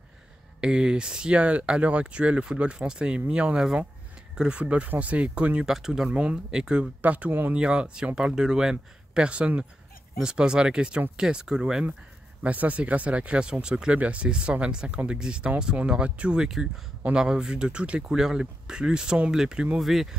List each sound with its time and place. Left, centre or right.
0.6 s speech: centre
5.7 s speech: centre
6.0 s speech: right
7.0 s speech: right
7.5 s speech: centre
12.4 s speech: right
19.8 s speech: centre